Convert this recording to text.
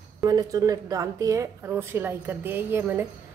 मैंने चुन्नट डाल दी है और सिलाई कर दी है। ये मैंने।